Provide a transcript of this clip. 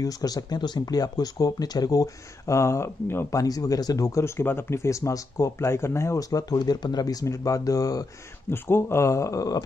Use कर सकते हैं। तो सिंपली आपको इसको अपने चेहरे को पानी से वगैरह से धोकर उसके बाद अपने फेस मास्क को अप्लाई करना है और उसके बाद थोड़ी देर 15-20 मिनट बाद उसको।